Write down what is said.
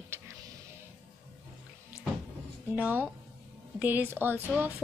Now there is also a